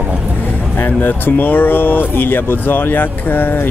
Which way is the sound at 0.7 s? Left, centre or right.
Left.